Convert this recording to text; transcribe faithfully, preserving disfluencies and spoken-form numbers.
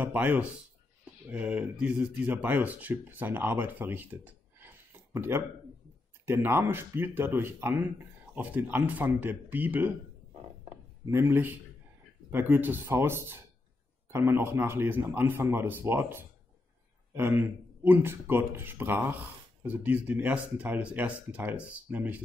BIOS, äh, dieses, dieser BIOS-Chip seine Arbeit verrichtet. Und er, der Name spielt dadurch an auf den Anfang der Bibel, nämlich bei Goethes Faust kann man auch nachlesen, am Anfang war das Wort ähm, und Gott sprach, also diese, den ersten Teil des ersten Teils, nämlich